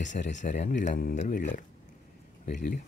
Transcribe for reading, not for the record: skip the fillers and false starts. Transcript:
సరే సరే అని వీళ్ళందరూ వెళ్ళారు. వెళ్ళి.